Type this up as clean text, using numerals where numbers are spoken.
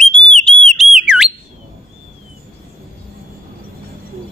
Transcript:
(no speech)